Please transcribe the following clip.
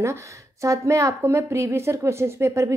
साथ में आपको मैं previous year question paper भी।